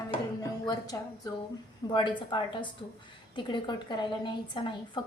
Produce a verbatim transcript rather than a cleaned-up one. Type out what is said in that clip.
मैत्रिणींनो, वरच्या जो बॉडीचा पार्ट असतो तिकडे कट करायला न्यायचा नाही, फक्त.